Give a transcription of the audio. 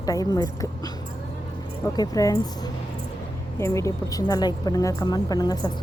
Time இருக்குது. Okay friends, என் video பிடிச்சிருந்தா like பண்ணுங்கள், கமெண்ட் பண்ணுங்கள், சப்ஸ்கிரைப்.